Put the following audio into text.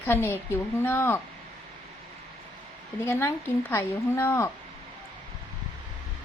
ขเนกอยู่ข้างนอก ทีนี้ก็นั่งกินไผ่อยู่ข้างนอก